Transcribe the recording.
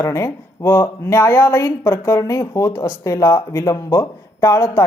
करणे व न्यायालयीन प्रकरणे होत असलेला विलंब टाळता.